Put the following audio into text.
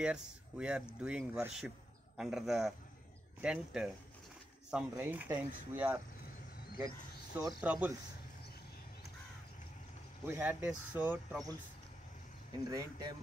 Years we are doing worship under the tent. Some rain times we are get so troubles. We had a so troubles in rain time.